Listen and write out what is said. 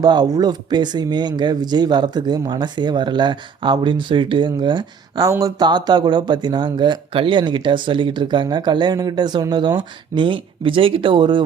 அவ்வளோ பேசியுமே இங்கே விஜய் வரத்துக்கு மனசே வரலை அப்படின்னு சொல்லிட்டு இங்கே அவங்க தாத்தா கூட பார்த்தீங்கன்னா அங்கே கல்யாணிக்கிட்ட சொல்லிக்கிட்டு இருக்காங்க. கல்யாணிக்கிட்ட சொன்னதும் நீ விஜய்கிட்ட ஒரு